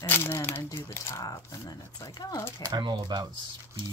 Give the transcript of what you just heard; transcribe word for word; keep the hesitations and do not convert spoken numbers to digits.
And then I do the top, and then it's like, oh, okay. I'm all about speed.